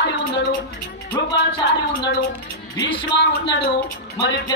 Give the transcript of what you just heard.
ఉన్నాడు, కృపాచారి ఉన్నాడు, భీష్మ ఉన్నాడు. మరి.